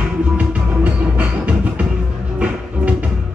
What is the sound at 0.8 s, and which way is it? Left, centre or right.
Music, right.